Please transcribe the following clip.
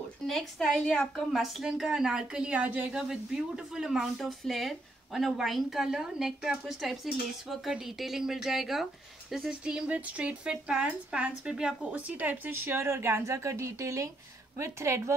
Next style ये आपका muslin का अनारकली आ जाएगा with beautiful amount of flare on a wine colour. Neck पे आपको इस टाइप से लेस वर्क का डिटेलिंग मिल जाएगा। This is team with straight fit pants. Pants पे भी आपको उसी टाइप से शियर और ऑर्गेन्जा का detailing with thread work.